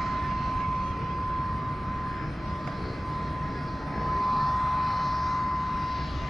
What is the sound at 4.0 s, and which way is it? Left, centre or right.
Vehicle, centre.